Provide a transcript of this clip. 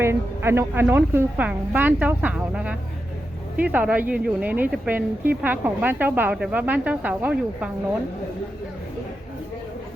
เป็นอันโน้นคือฝั่งบ้านเจ้าสาวนะคะ ที่สาวเรายืนอยู่ในนี้จะเป็นที่พักของบ้านเจ้าบ่าวแต่ว่าบ้านเจ้าสาวก็อยู่ฝั่งโน้น